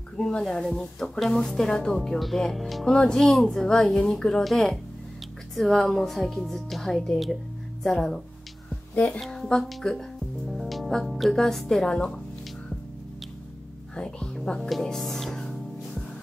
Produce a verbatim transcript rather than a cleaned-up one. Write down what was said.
首まであるニット、これもステラ東京で、このジーンズはユニクロで、靴はもう最近ずっと履いているザラの。で、バッグバッグがステラの、はい、バッグです。